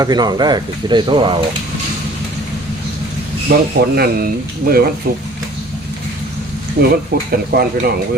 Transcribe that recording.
พี่น้องได้ก็สิได้โทรเอา เบื้องผลนั่นมื้อวันศุกร์ มื้อวันพุธกันก่อนพี่น้อง